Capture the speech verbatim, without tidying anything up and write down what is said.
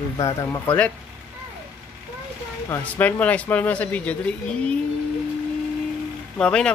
Batang makulit. Ah, smile mo lang, smile mo lang sa video. Dali. Bye-bye na.